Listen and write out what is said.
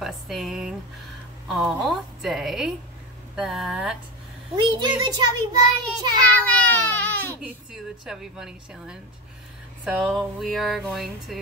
Requesting all day that we do the Chubby Bunny Challenge. We do the Chubby Bunny Challenge. So we are going to